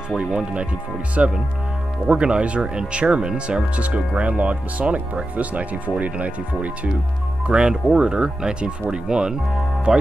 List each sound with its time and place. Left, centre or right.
0.2 s speech: right
7.4 s speech: right